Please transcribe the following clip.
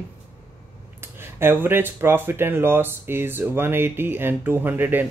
Average profit and loss is 180 and 200.